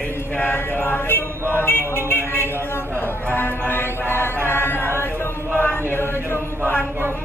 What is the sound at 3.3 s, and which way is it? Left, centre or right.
Music, left.